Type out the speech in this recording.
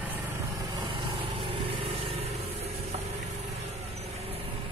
(no speech)